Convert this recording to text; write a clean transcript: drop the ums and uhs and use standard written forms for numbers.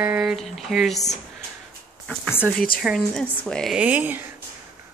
And here's, so if you turn this way,